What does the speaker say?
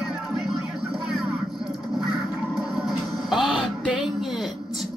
Oh, dang it!